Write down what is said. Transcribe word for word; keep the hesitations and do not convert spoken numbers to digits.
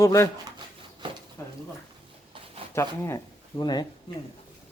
รูปเลย ใส่นี้ก่อน จับง่ายๆดูไหน เนี่ย